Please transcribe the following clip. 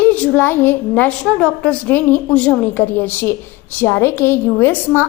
જુલાઈએ national doctors ડેની ઉજવણી કરીએ છીએ, જ્યારે કે યુએસમાં.